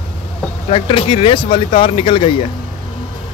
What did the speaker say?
Tractor की race वाली तार निकल गई है।